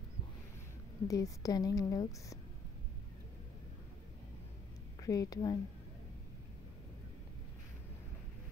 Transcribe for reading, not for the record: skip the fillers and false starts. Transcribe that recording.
These stunning looks. Great one.